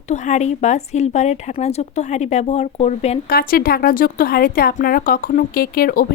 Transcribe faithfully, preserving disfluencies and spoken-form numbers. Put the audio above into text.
হাঁড়ি বা সিলভারের ঢাকনাযুক্ত হাঁড়ি ব্যবহার করবেন। কাচের ঢাকনাযুক্ত হাঁড়িতে আপনারা কখনো কেকের ওভেন।